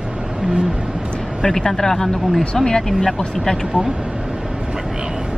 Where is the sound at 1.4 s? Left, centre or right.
Centre.